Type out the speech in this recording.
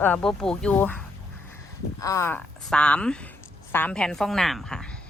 บัวปลูกอยู่ สามแผ่นฟองน้ำค่ะ